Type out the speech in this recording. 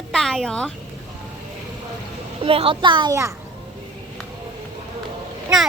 ตายเหรอ ทำไมเขาตายอ่ะ ง่าย